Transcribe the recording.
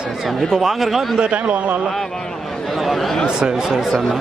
சரி சரி. இப்போ வாங்குறீங்களா? இந்த டைமில் வாங்கலாம்ல? சரி சரி சரிண்ணா.